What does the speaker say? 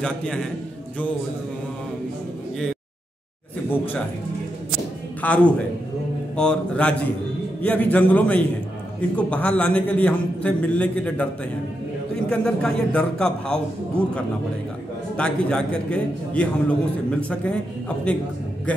जातियां हैं जो ये जैसे बोक्सा है, थारू है और राजी है, ये अभी जंगलों में ही है। इनको बाहर लाने के लिए हमसे मिलने के लिए डरते हैं, तो इनके अंदर का ये डर का भाव दूर करना पड़ेगा ताकि जाकर के ये हम लोगों से मिल सकें, अपने।